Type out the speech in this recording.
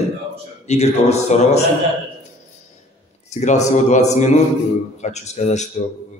Игорь тоже soravasın. Сыграл всего 20 минут. Хочу сказать, что